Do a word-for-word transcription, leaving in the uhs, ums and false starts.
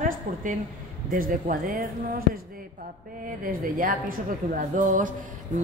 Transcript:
Portem des de quadernos, des de paper, des de llapis, rotuladors.